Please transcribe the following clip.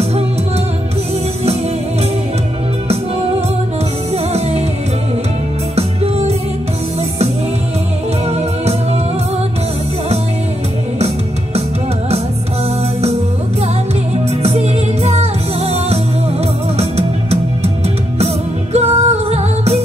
हम अकेले हो ना जाए, डोरे तुमसे हो ना जाए, बस आलू गले से लगा लो, तुमको।